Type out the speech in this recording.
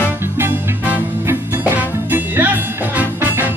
Yes.